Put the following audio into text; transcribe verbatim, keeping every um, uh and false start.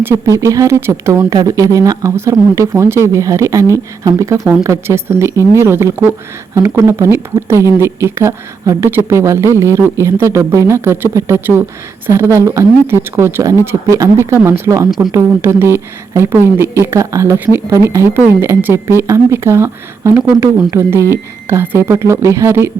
చెప్పి విహారీ చెప్తూ ఉంటాడు. ఏదైనా అవసరం ఉంటే ఫోన్ చేయి విహారీ అని అంబిక ఫోన్ కట్ చేస్తుంది. ఇన్ని రోజులకు అనుకున్న పని పూర్తయింది. ఇక అడ్డు చెప్పే వాళ్ళే లేరు. ఎంత డబ్బైనా ఖర్చు పెట్టచ్చు, సరదాలు అన్నీ తీర్చుకోవచ్చు అని చెప్పి అంబిక మనసులో అనుకుంటూ ఉంటుంది. అయిపోయింది, ఇక ఆ లక్ష్మి పని అయిపోయింది అని చెప్పి అంబిక అనుకుంటూ ఉంటుంది. కాసేపట్లో విహారీ.